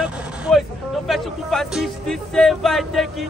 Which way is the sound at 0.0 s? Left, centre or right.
Centre.